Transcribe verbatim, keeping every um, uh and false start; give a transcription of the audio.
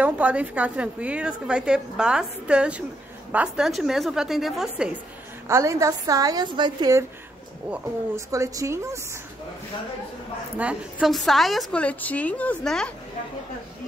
Então podem ficar tranquilos que vai ter bastante, bastante mesmo para atender vocês. Além das saias, vai ter os coletinhos, né? São saias, coletinhos, né?